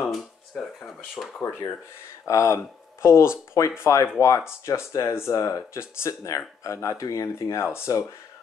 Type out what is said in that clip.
It's got a kind of a short cord here. Pulls 0.5 watts just as just sitting there, not doing anything else. So.